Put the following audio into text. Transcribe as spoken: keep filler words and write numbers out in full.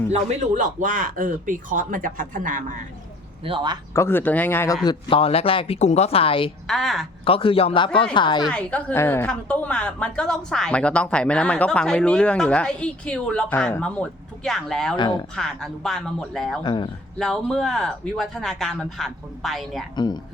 เราไม่รู้หรอกว่าเออ pre-cross มันจะพัฒนามานึกออกปะ ก็คือตัวง่ายๆ ก็คือตอนแรก ๆ พี่กรุงก็ใส่ อ่า ก็คือยอมรับก็ใส่ ก็คือ เออ ทำตู้มามันก็ต้องใส่ มันก็ต้องใส่ไม่นั้นมันก็ฟังไม่รู้เรื่องอยู่แล้ว ต้องใช้ อี คิว เราผ่าน เออ มาหมดทุกอย่างแล้ว เออ เราผ่านอนุบาลมาหมดแล้ว เออ แล้วเมื่อวิวัฒนาการมันผ่านพ้นไปเนี่ย อืม